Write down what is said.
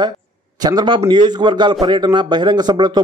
చంద్రబాబు నియోజకవర్గాల పర్యటన, బహిరంగ సభలతో.